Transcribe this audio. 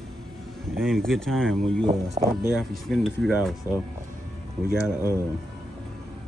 It ain't a good time when you start the day off, you spending a few dollars. So we gotta.